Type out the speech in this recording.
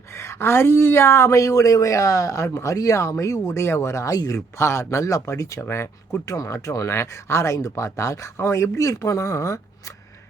அறியாமை உடையவராய் இருப்பார். நல்லா படித்தவன், குற்றம் அற்றவனை ஆராய்ந்து பார்த்தால் அவன் எப்படி இருப்பானா?